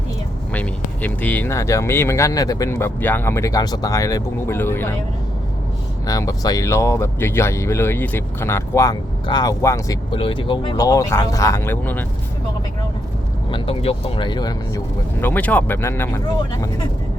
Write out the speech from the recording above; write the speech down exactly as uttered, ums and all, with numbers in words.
ทีอะ ไม่มี MT น่าจะมีเหมือนกันนะแต่เป็นแบบยาง American style อะไรพวกนู้นไปเลยนะ นะแบบใส่ล้อแบบใหญ่ๆไปเลย ยี่สิบ ขนาดกว้าง เก้า กว้าง สิบ ไปเลยที่เขาล้อทางทางเลยพวกนั้นนะ ไม่บอกกับแม็กเรานะ มันต้องยกต้องอะไรด้วยนะมันอยู่แบบเราไม่ชอบแบบนั้นนะมัน ยูโรนะ มัน